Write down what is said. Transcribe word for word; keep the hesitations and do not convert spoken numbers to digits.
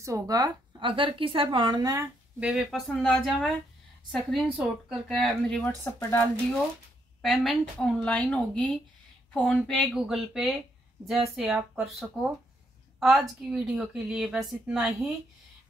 होगा। अगर किसी बाण ने बेबे पसंद आ जावे, स्क्रीनशॉट करके मेरी व्हाट्सएप पर डाल दियो। पेमेंट ऑनलाइन होगी, फोन पे, गूगल पे, जैसे आप कर सको। आज की वीडियो के लिए बस इतना ही।